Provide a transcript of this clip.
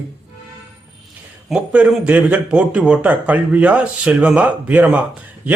முப்பெரும் தேவிகள் போட்டி ஓட்ட கல்வியா செல்வமா வீரமா?